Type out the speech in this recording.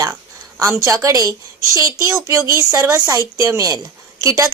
आमच्याकडे शेती उपयोगी सर्व साहित्य मिळेल. कीटक.